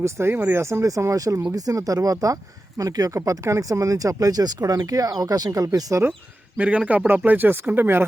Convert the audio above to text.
ముగుస్తాయి. మరి అసెంబ్లీ సమావేశాలు ముగిసిన తర్వాత మనకి యొక్క పథకానికి సంబంధించి అప్లై చేసుకోవడానికి అవకాశం కల్పిస్తారు. మీరు కనుక అప్పుడు అప్లై చేసుకుంటే మీ అర్హత.